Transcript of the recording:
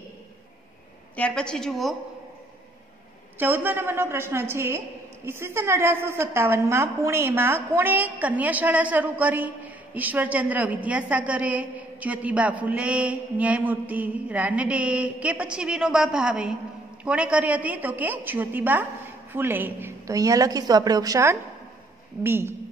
ત્યાર પછી જુઓ, 14મા નંબરનો પ્રશ્ન છે, ઈસવીસન 1857માં પુણેમાં કોણે કન્યાશાળા શરૂ કરી? ઈશ્વરચંદ્ર વિદ્યાસાગરે, જ્યોતિબા ફૂલે, ન્યાયમૂર્તિ રાનડે કે પછી વિનોબા ભાવે? કોણે કરી હતી? તો કે જ્યોતિબા ફૂલે. તો અહીંયા લખીશું આપણે ઓપ્શન બી.